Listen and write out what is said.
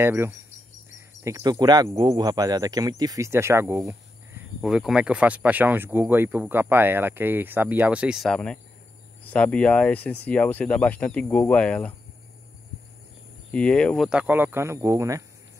Ébrio. Tem que procurar gogo, rapaziada. Aqui é muito difícil de achar gogo. Vou ver como é que eu faço pra achar uns gogo aí pra eu buscar pra ela. Que sabiá vocês sabem, né? Sabiá é essencial você dar bastante gogo a ela. E eu vou estar colocando gogo, né?